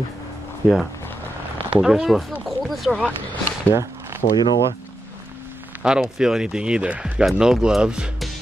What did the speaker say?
Yeah. Well, guess what? I don't even feel coldness or hotness. Yeah? Well, you know what? I don't feel anything either. Got no gloves.